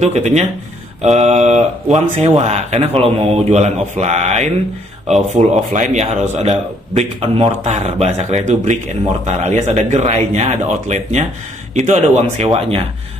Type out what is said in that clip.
Itu katanya uang sewa, karena kalau mau jualan offline, full offline ya harus ada brick and mortar, bahasa keren itu brick and mortar, alias ada gerainya, ada outletnya, itu ada uang sewanya.